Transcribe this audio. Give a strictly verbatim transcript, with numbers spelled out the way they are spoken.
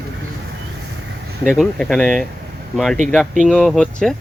দেখুন, এখানে মাল্টিগ্রাফটিংও হচ্ছে।